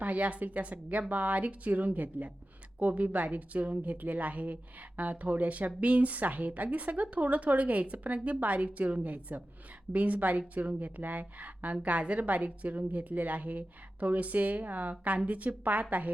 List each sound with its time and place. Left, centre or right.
0.0 s a woman's voice: right